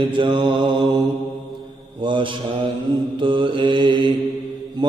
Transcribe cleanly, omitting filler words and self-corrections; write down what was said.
যাও অশান্ত এই।